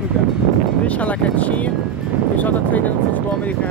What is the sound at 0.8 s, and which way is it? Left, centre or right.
Speech, left.